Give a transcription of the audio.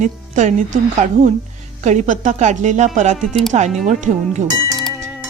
तळणीतून काढून कढीपत्ता काढलेला परातीतील चाळणीवर ठेवून घेऊ.